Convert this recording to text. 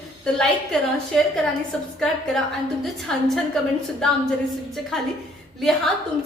तर लाईक करा, शेअर करा आणि सबस्क्राईब करा आणि तुमचे छान छान कमेंट सुद्धा आमच्या रेसिपीच्या खाली लिहा. तुमचं.